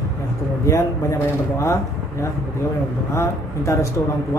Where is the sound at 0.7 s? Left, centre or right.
Left.